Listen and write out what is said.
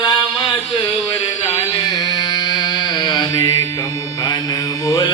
रामाचं वरदान, अनेक मुखान बोला.